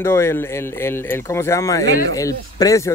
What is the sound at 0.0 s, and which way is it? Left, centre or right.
Speech, centre.